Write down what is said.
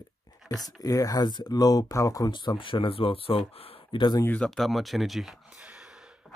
It has low power consumption as well, so it doesn't use up that much energy.